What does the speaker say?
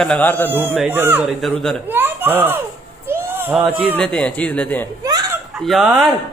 लगा रहा था धूप में, इधर उधर इधर उधर। हाँ हाँ चीज लेते हैं, चीज लेते हैं यार।